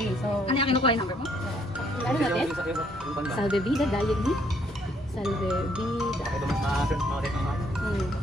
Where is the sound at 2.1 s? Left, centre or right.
Centre.